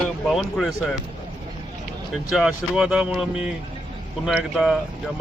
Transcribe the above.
बावनकुळे साहेब यांच्या आशीर्वादामुळं मी पुन्हा एकदा या.